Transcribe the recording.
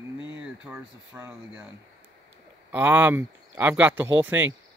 Me or towards the front of the gun? I've got the whole thing.